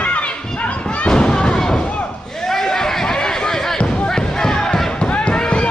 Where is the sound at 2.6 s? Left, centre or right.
Centre.